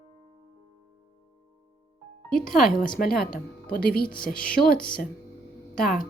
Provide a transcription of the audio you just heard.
Вітаю вас, малята! Подивіться, що це? Так,